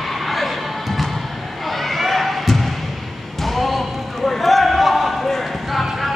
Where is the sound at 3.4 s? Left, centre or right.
Centre.